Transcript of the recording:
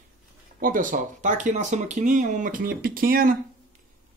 Bom, pessoal, tá aqui a nossa maquininha, uma maquininha pequena.